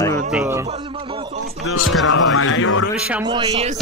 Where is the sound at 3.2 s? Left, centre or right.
Centre.